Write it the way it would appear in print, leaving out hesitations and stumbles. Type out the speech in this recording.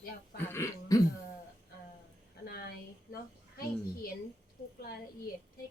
อยากฝากถึงทนายเนาะให้เขียนทุกรายละเอียดให้